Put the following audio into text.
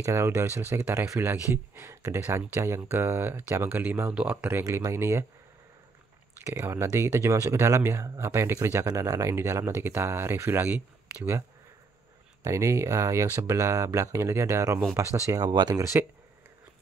Kalau udah selesai kita review lagi kedai Sanca yang ke cabang kelima untuk order yang kelima ini ya. Oke kawan, nanti kita coba masuk ke dalam ya, apa yang dikerjakan anak-anak ini di dalam nanti kita review lagi juga. Nah ini yang sebelah belakangnya tadi ada rombong Baznas ya, Kabupaten Gresik.